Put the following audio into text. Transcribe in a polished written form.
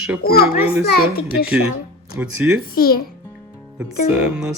Ще О, появилися. Який? браслетики ще. Оці? Ці. А це в нас.